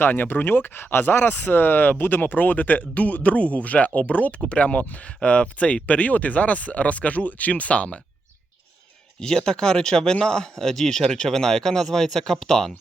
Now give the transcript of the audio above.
Бруньок. А зараз будемо проводити другу вже обробку прямо в цей період. І зараз розкажу, чим саме. Є така речовина, діюча речовина, яка називається каптан.